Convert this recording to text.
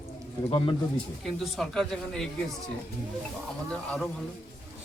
কিন্তু গভর্নমেন্ট তো দিচ্ছে। কিন্তু সরকার যেখানে এগিয়ে এসছে, তো আমাদের আরও ভালো।